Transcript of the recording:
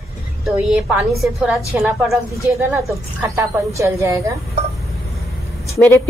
तो ये पानी से थोड़ा छेना पर रख दीजिएगा ना तो खट्टापन चल जाएगा। मेरे।